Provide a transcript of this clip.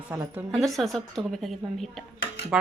ಮಸಾಲ ತುಂಬಿ. ಅಂದ್ರೆ ಸ್ವಲ್ಪ ಸ್ವಲ್ಪ ತೊಗೋಬೇಕಾಗಿತ್ತು ಮ್ಯಾಮ್ ಹಿಟ್ಟು. ಭಾಳ.